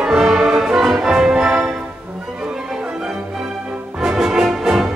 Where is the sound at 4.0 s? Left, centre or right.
Centre.